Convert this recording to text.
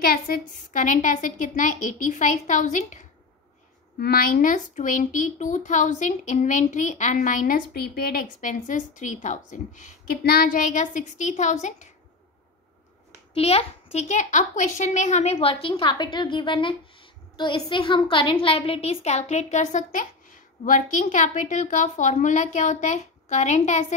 Assets, current asset कितना है? 85,000 minus 22,000 inventory and minus prepaid expenses 3,000, कितना आ जाएगा? 60,000। क्लियर? ठीक है। अब क्वेश्चन में हमें working capital given है, तो इससे हम current liabilities calculate कर सकते हैं। वर्किंग कैपिटल का फॉर्मूला क्या होता है? Current asset.